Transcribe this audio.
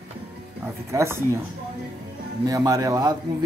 Vai ficar assim, ó. Meio amarelado com